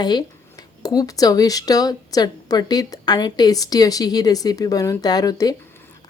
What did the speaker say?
आहे. खूप चविष्ट, चटपटीत आणि टेस्टी अशी ही रेसिपी बनवून तयार होते.